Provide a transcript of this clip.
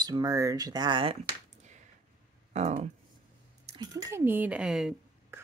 Merge that. Oh, I think I need a